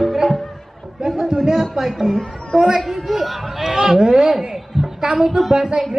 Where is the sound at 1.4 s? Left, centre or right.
Centre.